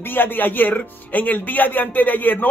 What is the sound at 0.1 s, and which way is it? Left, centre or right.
Speech, left.